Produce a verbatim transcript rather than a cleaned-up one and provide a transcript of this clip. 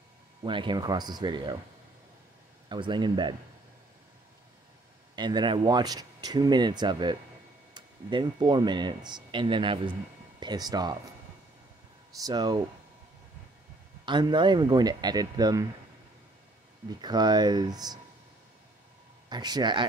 When I came across this video, I was laying in bed, and then I watched two minutes of it, then four minutes, and then I was pissed off. So, I'm not even going to edit them, because actually, I,